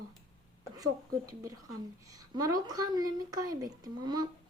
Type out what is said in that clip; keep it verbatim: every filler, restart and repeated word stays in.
Bu çok kötü bir hamle. Ama rok hamlemi kaybettim ama.